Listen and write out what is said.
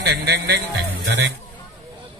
Deng deng deng deng deng.